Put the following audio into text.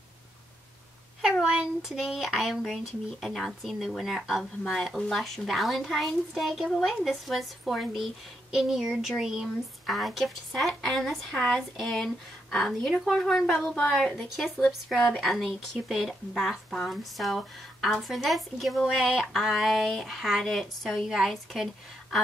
Hi everyone, today I am going to be announcing the winner of my Lush Valentine's Day giveaway. This was for the In Your Dreams gift set, and this has in the Unicorn Horn Bubble Bar, the Kiss Lip Scrub, and the Cupid Bath Bomb. So for this giveaway, I had it so you guys could